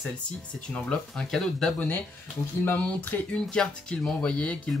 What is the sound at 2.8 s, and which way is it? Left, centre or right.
Speech, centre.